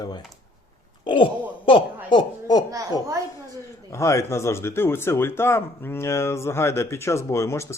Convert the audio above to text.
Давай. О! О, Хо, хо, хо, хо. Гайд назавжди. Гайд назавжди. Це ульта з гайда під час бою можете.